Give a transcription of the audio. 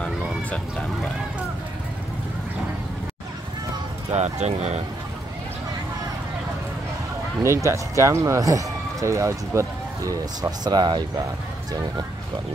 នាំសិស្សចាំបាទចាអញ្ចឹងនេះកសិកម្មធ្វើឲ្យជីវិតវាស្រស់ស្រាយបាទអញ្ចឹងគាត់។